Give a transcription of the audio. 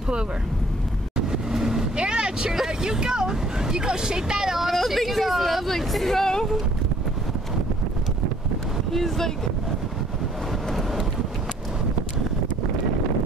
Pull over. Air that shirt out. You go. You go shake that off. I don't think he smells like snow. He's like.